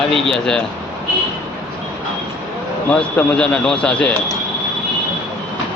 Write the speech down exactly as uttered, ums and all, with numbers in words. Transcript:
આવી ગયા છે. મસ્ત મજાના ઢોસા છે.